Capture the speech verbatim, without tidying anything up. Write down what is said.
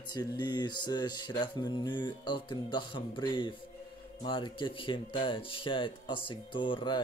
Je lief, ze schrijft me nu elke dag een brief. Maar ik heb geen tijd, schijt als ik doorrijd.